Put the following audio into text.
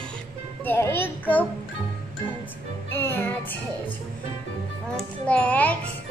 There you go. And his front legs.